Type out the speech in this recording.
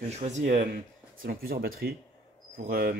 J'ai choisi selon plusieurs batteries pour